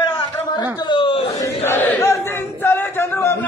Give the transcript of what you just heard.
అక్రమ అరెస్టులు నశించాలి. చంద్రబాబు.